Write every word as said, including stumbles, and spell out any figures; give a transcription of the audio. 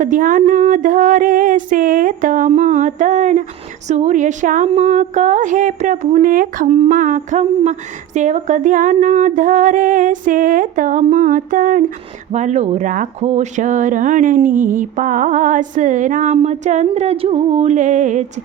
ધ્યાન ધરે સે તમ તણ. સૂર્ય શ્યામ કહે પ્રભુને ખમ્મા ખમ્મા, સેવક ધ્યાન ધરે સે તમ તણ. વાલો રાખો શરણની પાસ, રામચંદ્ર ઝૂલે છે.